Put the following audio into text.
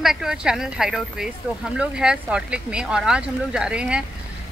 Back to our channel Hideout Ways. तो हम लोग हैं सॉल्ट लेक में और आज हम लोग जा रहे हैं।